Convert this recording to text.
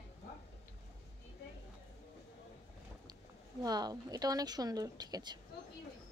Wow, এটা অনেক সুন্দর, ঠিক আছে।